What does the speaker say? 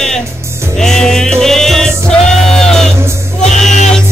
And it's all.